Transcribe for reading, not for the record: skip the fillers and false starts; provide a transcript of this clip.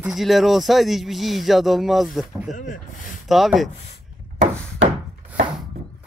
Üreticiler olsaydı hiçbir şey icat olmazdı. Değil mi? Tabi.